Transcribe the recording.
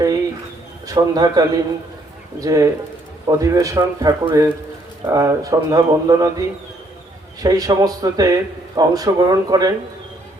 এই সন্ধ্যাকালীন যে অধিবেশন, ঠাকুরের সন্ধ্যা বন্দনাদি, সেই সমস্ততে অংশগ্রহণ করেন।